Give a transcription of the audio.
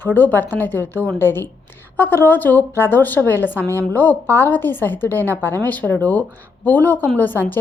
ఎప్పుడూ భర్తను తిడుతూ ఉండేది. ఒకరోజు ప్రదోష వేళ సమయంలో పార్వతీ సహితుడైన పరమేశ్వరుడు భూలోకంలో.